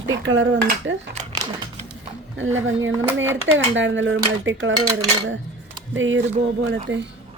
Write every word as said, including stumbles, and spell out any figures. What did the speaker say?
Multi colour വന്നിട്ട് നല്ല ഭംഗിയാണ്. നമ്മൾ നേരത്തെ കണ്ടായിരുന്നല്ലോ ഒരു മൾട്ടി കളർ വരുന്നത്. ദേ ഈ ഒരു ബോ പോലത്തെ.